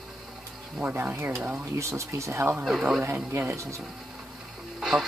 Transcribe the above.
There's more down here, though. A useless piece of health. I'm going to go ahead and get it since.